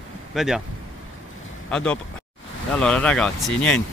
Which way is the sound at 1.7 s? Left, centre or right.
Centre.